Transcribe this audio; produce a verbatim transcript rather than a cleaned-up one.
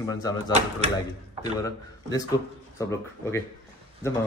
हाम्रो जाजरकोटको लागि। त्यही भएर let's go सब लोग। ओके। जम्मा।